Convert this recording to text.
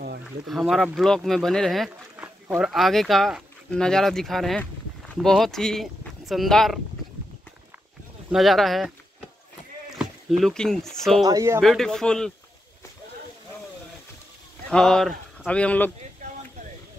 हमारा ब्लॉग में बने रहें और आगे का नज़ारा दिखा रहे हैं। बहुत ही शानदार नज़ारा है, looking so beautiful. और अभी हम लोग।